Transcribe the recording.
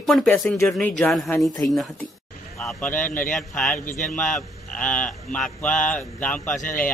પણ પેસેન્જરને જાનહાનિ થઈ ન હતી. આપણે નડિયાદ ફાયર બ્રિગેડમાં માકવા ગામ પાસે.